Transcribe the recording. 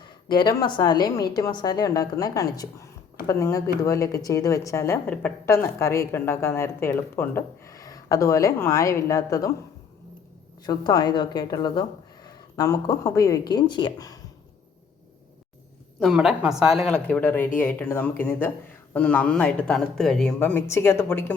ഗരം മസാലയും മീറ്റ് മസാലയും ഉണ്ടാക്കുന്നത് കാണിച്ചു. അപ്പം നിങ്ങൾക്ക് ഇതുപോലെയൊക്കെ ചെയ്ത് വെച്ചാൽ ഒരു പെട്ടെന്ന് കറിയൊക്കെ ഉണ്ടാക്കാൻ നേരത്തെ എളുപ്പമുണ്ട്. അതുപോലെ മായമില്ലാത്തതും ശുദ്ധമായതുമൊക്കെ ആയിട്ടുള്ളതും നമുക്ക് ഉപയോഗിക്കുകയും ചെയ്യാം. നമ്മുടെ മസാലകളൊക്കെ ഇവിടെ റെഡി ആയിട്ടുണ്ട്. നമുക്കിനിത് ഒന്ന് നന്നായിട്ട് തണുത്ത് കഴിയുമ്പോൾ മിക്സിക്കകത്ത് പൊടിക്കും.